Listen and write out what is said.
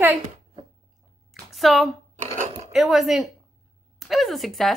Okay, so it was a success.